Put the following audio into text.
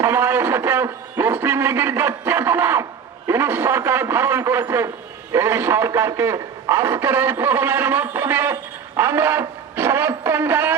সময় এসেছে, মুসলিম লীগের যে চেতনা ইউনূস সরকার ধারণ করেছে, এই সরকারকে আজকের এই প্রোগ্রামের মধ্য দিয়ে আমরা সমর্থন জানাই।